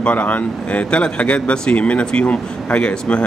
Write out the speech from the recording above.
عبارة عن ثلاث حاجات بس يهمنا فيهم، حاجة اسمها.